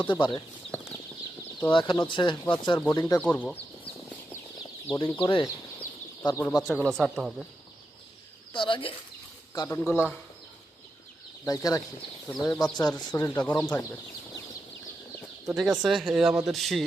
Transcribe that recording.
হতে পারে। তো এখন হচ্ছে বাচ্চার বোর্ডিংটা করব, বোর্ডিং করে তারপরে বাচ্চাগুলো ছাড়তে হবে। তার আগে কার্টনগুলো ডাইকে রাখি, তাহলে বাচ্চার শরীরটা গরম থাকবে। তো ঠিক আছে, এই আমাদের শীত।